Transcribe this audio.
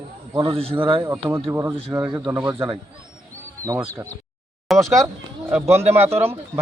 প্রণজিৎ সিংহ রায়, অর্থমন্ত্রী প্রণজিৎ সিংহ রায়কে ধন্যবাদ জানাই। নমস্কার। নমস্কার, বন্দে মাতরম।